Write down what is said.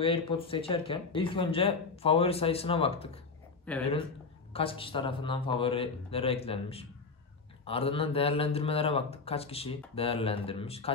AirPods'u seçerken ilk önce favori sayısına baktık. Evet. Ürün kaç kişi tarafından favorilere eklenmiş. Ardından değerlendirmelere baktık. Kaç kişi değerlendirmiş.